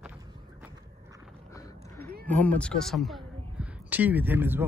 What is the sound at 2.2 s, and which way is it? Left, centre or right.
Speech, centre.